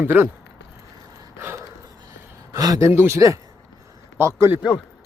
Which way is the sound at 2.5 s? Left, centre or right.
Right.